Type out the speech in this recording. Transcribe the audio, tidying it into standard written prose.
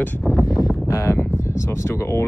So I've still got all